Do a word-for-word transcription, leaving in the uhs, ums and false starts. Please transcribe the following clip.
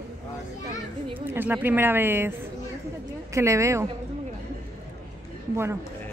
Es la primera vez que le veo. Bueno.